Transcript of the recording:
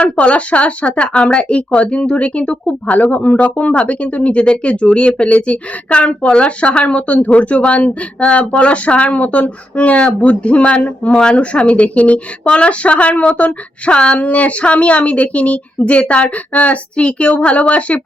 পলাশ সাহার সাথে আমরা এই কদিন ধরে কিন্তু খুব ভালো রকমভাবে কিন্তু নিজেদেরকে জড়িয়ে ফেলেছি। কারণ পলাশ সাহার মতন ধৈর্যবান, পলাশ সাহার মতন বুদ্ধিমান মানুষ আমি দেখিনি, পলাশ সাহার মতন স্বামী আমি দেখিনি যে তার স্ত্রীকেও ভালোবাসে।